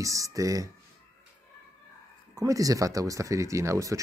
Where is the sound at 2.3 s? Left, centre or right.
Right.